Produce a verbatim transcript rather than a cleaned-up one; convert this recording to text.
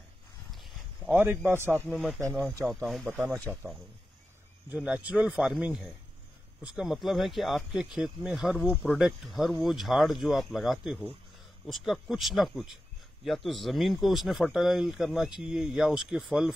और एक बात साथ में मैं कहना चाहता हूँ, बताना चाहता हूँ, जो नेचुरल फार्मिंग है उसका मतलब है कि आपके खेत में हर वो प्रोडक्ट, हर वो झाड़ जो आप लगाते हो उसका कुछ ना कुछ या तो ज़मीन को उसने फर्टिलाइज करना चाहिए या उसके फल।